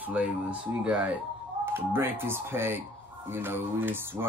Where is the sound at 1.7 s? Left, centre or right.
Centre.